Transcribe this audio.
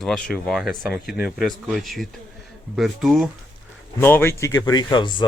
З вашої уваги самохідний оприскувач від Берту. Новий, тільки приїхав з